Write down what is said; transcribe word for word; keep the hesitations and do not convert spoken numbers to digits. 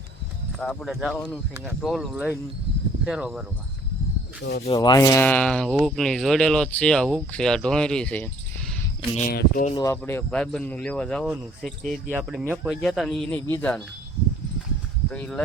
તો આપણે જવાનું છે અહીંયા ટોલું લઈને ફેરો ભરવા. તો જો અહીંયા હુકની જોડેલો જ છે, આ હુક છે, આ ઢોંરી છે અને ટોલું આપણે ભાઈબંધનું લેવા જવાનું છે. તે દી આપણે મેકવા ગયા હતા ને એ નહીં, બીજાનું. તો એ.